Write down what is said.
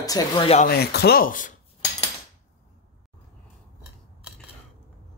Take bring y'all in close.